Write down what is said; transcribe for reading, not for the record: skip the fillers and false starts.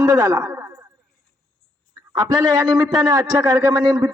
झाला. आपल्याला या निमित्ताने, आजच्या कार्यक्रमानिमित्त.